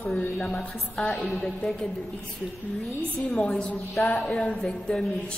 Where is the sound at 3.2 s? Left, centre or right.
Centre.